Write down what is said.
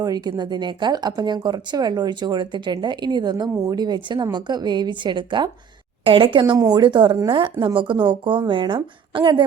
ഒഴിക്കുന്നതിനേക്കാൾ. അപ്പം ഞാൻ കുറച്ച് വെള്ളം ഒഴിച്ച് കൊടുത്തിട്ടുണ്ട്. ഇനി ഇതൊന്ന് മൂടി വെച്ച് നമുക്ക് വേവിച്ചെടുക്കാം. ഇടയ്ക്കൊന്ന് മൂടി തുറന്ന് നമുക്ക് നോക്കുകയും വേണം. അങ്ങനെ.